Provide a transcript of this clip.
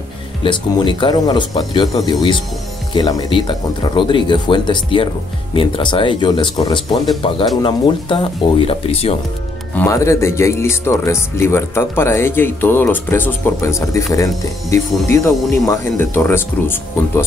Les comunicaron a los patriotas de Obispo que la medida contra Rodríguez fue el destierro, mientras a ellos les corresponde pagar una multa o ir a prisión. Madre de Jaylis Torres, libertad para ella y todos los presos por pensar diferente. Difundida una imagen de Torres Cruz junto a